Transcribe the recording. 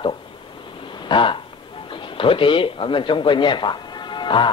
朵啊，菩提，我们中国念法啊。